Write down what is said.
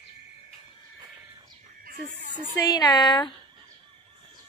Sushi nè.